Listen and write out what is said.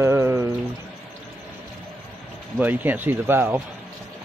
Well, you can't see the valve.